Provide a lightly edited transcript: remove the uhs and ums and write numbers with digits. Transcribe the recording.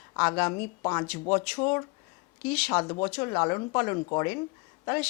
আগামী 5 বছর কি 7 বছর লালন পালন করেন, তাহলে।